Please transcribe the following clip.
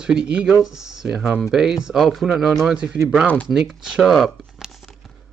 Für die Eagles. Wir haben Base auf 199 für die Browns, Nick Chubb.